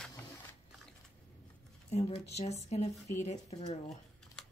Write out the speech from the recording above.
And we're just gonna feed it through.